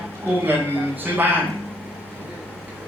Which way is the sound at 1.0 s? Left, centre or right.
Right.